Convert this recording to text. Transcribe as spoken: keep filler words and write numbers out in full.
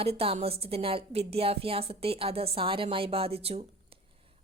താമസിച്ചതിനാൽ വിദ്യാഭ്യാസത്തെ അത് സാരമായി ബാധിച്ചു.